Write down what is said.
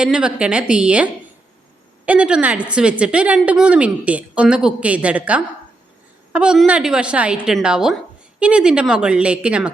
തന്നെ വെക്കണേ തീയ്. എന്നിട്ടൊന്ന് അടിച്ച് വെച്ചിട്ട് 2-3 മിനിറ്റ് ഒന്ന് കുക്ക് ചെയ്തെടുക്കാം. അപ്പോൾ ഒന്ന് അടിവശമായിട്ടുണ്ടാവും. ഇനി ഇതിന്റെ മുകളിലേക്ക് നമുക്ക്